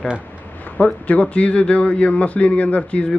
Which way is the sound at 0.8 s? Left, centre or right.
Left.